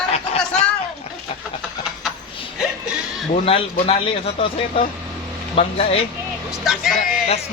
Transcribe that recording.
Bunali sa to sa ito. Bangga eh. Das.